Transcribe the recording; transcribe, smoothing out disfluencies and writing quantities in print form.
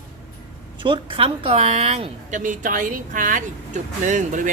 ชุดค้ำกลางจะมี joining part อีกจุดหนึ่งบริเวณ